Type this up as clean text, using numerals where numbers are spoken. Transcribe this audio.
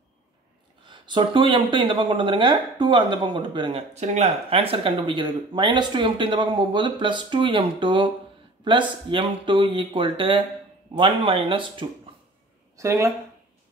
So 2m2 இந்த பக்கம் கொண்டு வந்துருங்க, 2 அந்த பக்கம் கொண்டு போயிருங்க. சரிங்களா? ஆன்சர் கண்டுபிடிக்கிறதுக்கு minus 2m2 இந்த பக்கம் போகும்போது plus 2m2 plus m2 equal to 1 minus 2. சரிங்களா?